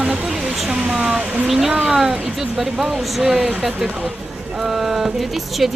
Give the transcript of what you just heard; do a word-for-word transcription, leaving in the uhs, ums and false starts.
Анатольевичем а, у меня идет борьба уже пятый год. А, В две тысячи.